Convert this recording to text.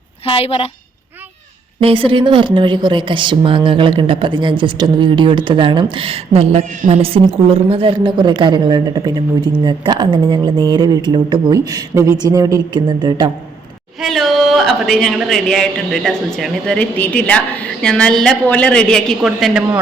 Hi പറ. നേഴ്സറിയിൽ നിന്ന് വരുന്ന വഴി കുറേ കശുമാങ്ങകളൊക്കെ ഉണ്ട്. അപ്പോൾ അത് ഞാൻ ജസ്റ്റ് ഒന്ന് വീഡിയോ എടുത്തതാണ്. നല്ല മനസ്സിന് കുളിർമ തരുന്ന കുറേ കാര്യങ്ങളുണ്ട് കേട്ടോ. പിന്നെ മുരിങ്ങക്ക. അങ്ങനെ ഞങ്ങൾ നേരെ വീട്ടിലോട്ട് പോയി. വിജിന ഇവിടെ ഇരിക്കുന്നുണ്ട് കേട്ടോ. ഹലോ, അപ്പോൾ ഞങ്ങൾ റെഡി ആയിട്ടുണ്ട് കേട്ടോ. സൂചിയാണ് ഇതുവരെ എത്തിയിട്ടില്ല. ഞാൻ നല്ല പോലെ റെഡിയാക്കി കൊടുത്ത എന്റെ.